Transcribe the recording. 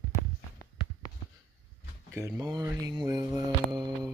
Good morning, Willow.